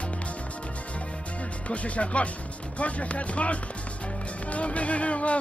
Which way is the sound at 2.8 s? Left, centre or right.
Left.